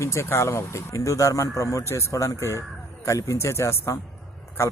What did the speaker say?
కాలం ఒకటి. హిందూ ధర్మాన్ని ప్రమోట్ చేసుకోవడానికి కల్పించే చేస్తాం.